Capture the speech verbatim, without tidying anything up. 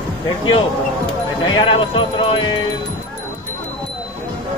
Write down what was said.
Sergio, metéis ahora vosotros el...